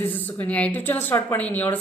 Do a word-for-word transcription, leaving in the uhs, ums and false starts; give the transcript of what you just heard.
This is Sukanya. YouTube channel start பண்ணி இன்னையோட.